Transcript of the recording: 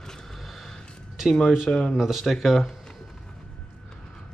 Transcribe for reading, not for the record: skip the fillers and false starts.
T-Motor, another sticker.